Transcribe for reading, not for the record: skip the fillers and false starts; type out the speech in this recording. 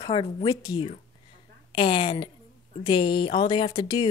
Card with you, and all they have to do